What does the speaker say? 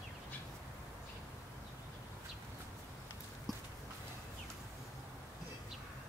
(no speech)